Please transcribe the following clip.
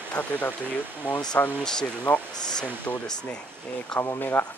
建てたというモン・サン・ミシェルの尖塔ですね。カモメが。